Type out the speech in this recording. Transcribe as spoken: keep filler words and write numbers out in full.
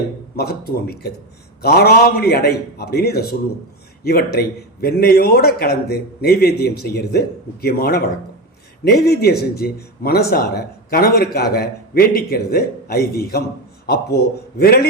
மகத்துவம் மிக்கது. காராமணி அடை அப்படின்னு இதை சொல்லுவோம். இவற்றை வெண்ணெயோட கலந்து நெய்வேத்தியம் செய்கிறது முக்கியமான வழக்கம். நெய்வேத்தியம் செஞ்சு மனசார கணவருக்காக வேண்டிக்கிறது ஐதீகம். அப்போது விரலி.